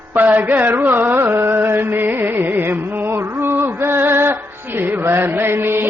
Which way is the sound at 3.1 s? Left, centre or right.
Right.